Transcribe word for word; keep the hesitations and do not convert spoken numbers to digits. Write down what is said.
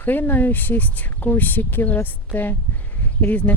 Лохиною шість кущиків росте різних.